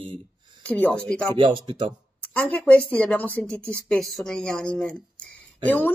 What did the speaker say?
Che vi ospita. Che vi ospita. Anche questi li abbiamo sentiti spesso negli anime. E